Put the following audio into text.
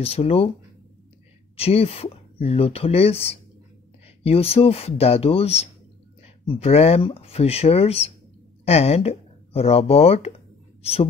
Sisulu, Chief Luthulis, Yusuf Dadoos, Bram Fishers and Robert.